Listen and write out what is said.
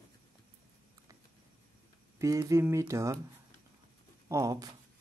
Perimeter of.